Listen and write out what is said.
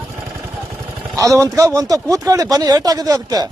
ಅದು ಒಂತ ಕೂತ್ಕೊಳ್ಳಿ ಬನ್ನಿ, ಏಟಾಗಿದೆ ಅದಕ್ಕೆ.